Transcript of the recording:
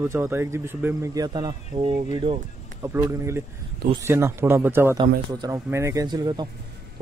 बचा हुआ था, 1 GB सुबह में किया था ना वो वीडियो अपलोड करने के लिए, तो उससे ना थोड़ा बचा हुआ था। मैं सोच रहा हूँ मैंने कैंसिल करता हूँ।